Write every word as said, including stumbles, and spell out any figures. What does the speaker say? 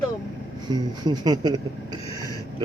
Dom.